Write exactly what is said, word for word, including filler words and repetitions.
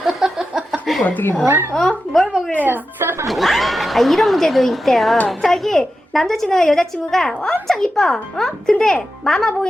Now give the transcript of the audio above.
이거 어떻게 먹어? 어? 어? 뭘 먹을래요? 아, 이런 문제도 있대요. 자기 남자친구나 여자친구가 엄청 이뻐. 어? 근데 마마보이.